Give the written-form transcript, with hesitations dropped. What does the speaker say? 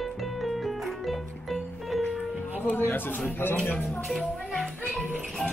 안녕하세요. 저희 5명.